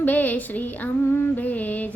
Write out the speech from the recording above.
Shri Ambe.